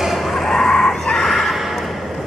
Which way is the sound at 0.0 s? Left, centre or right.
Centre.